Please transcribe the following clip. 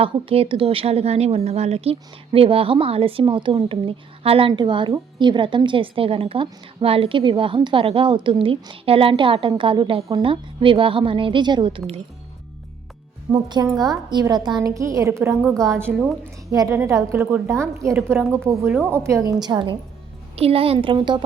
రాహుకేతు దోషాలు కానీ ఉన్న వాళ్ళకి వివాహం ఆలస్యం అవుతూ ఉంటుంది. అలాంటి వారు ఈ వ్రతం చేస్తే గనక వాళ్ళకి వివాహం త్వరగా అవుతుంది. ఎలాంటి ఆటంకాలు లేకుండా వివాహం అనేది జరుగుతుంది. ముఖ్యంగా ఈ వ్రతానికి ఎరుపు రంగు గాజులు, ఎర్రని రవికెల గుడ్డ, ఎరుపు రంగు పువ్వులు ఉపయోగించాలి. ఇలా యంత్రంతో.